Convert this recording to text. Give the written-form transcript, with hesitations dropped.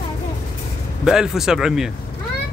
ب 1700.